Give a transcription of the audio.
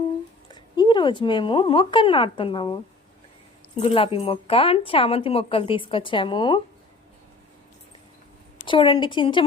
ఈరోజు మేము మొక్కలు నాటుతున్నాము. గులాబీ మొక్క అండ్ చామంతి మొక్కలు తీసుకొచ్చాము. చూడండి, చించ.